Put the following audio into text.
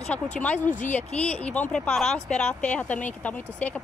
Deixar curtir mais uns dias aqui e vamos preparar, esperar a terra também, que está muito seca.